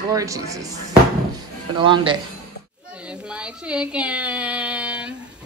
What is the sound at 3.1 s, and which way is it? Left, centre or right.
Speech, centre.